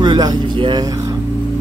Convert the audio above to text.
La rivière.